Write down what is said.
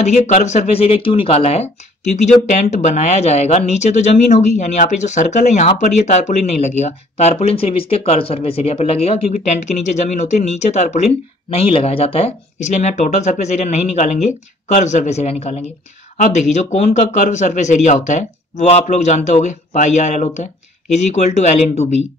देखिए curve surface area क्यों निकाला है, क्योंकि जो टेंट बनाया जाएगा नीचे तो जमीन होगी, यानी यहाँ पे जो सर्कल है यहाँ पर ये तारपोलिन नहीं लगेगा, तारपोलिन सिर्फ इसके curve surface area पर लगेगा, क्योंकि टेंट के नीचे जमीन होती है, नीचे तारपोलिन नहीं लगाया जाता है, इसलिए हम यहाँ total surface area नहीं निकालेंगे, curve surface area निकालेंगे। अब देखिए जो कोन का curve surface area होता है वो आप लोग जानते होंगे पाई आर एल होता है, is equal to L into B।